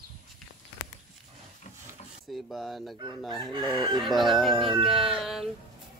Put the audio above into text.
Si Ivan Naguna. Hello, Ivan. Kaibigan.